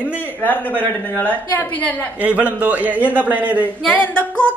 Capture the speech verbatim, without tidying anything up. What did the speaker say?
ഇന്ന് വേറെ പരിപാടി ഉണ്ട് ഞങ്ങളെ. ഇവളെന്തോ എന്താ പ്ലാൻ ചെയ്ത്? ഞാൻ എന്തൊക്കെയോ.